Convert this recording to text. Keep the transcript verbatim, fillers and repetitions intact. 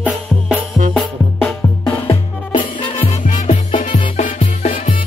(no speech)